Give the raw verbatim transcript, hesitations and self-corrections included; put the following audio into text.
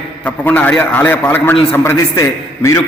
తప్పకుండా ఆర్య ఆలయ పాలక మండలిని సంప్రదిస్తే మీరు.